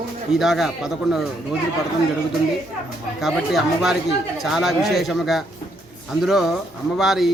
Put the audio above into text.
ఈదాగా 11 రోజులు పడటం జరుగుతుంది. కాబట్టి అమ్మవారికి చాలా విశేషముగా అందులో అమ్మవారి.